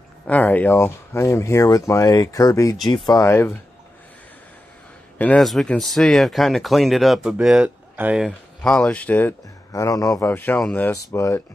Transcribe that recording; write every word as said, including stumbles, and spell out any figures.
Alright, y'all, I am here with my Kirby G five, and as we can see, I've kind of cleaned it up a bit. I polished it. I don't know if I've shown this, but